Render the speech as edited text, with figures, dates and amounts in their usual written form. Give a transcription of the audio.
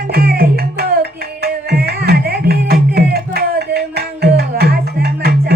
கரையும் போக்கிடுவேன். அழகிருக்கு போது மாங்கோ ஆசை மச்சான்.